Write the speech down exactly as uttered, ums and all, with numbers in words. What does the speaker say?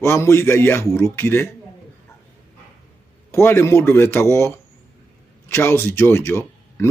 Wa Muigai ahurũkire, kwarĩ mũndũ wetagwo Charles Njonjo.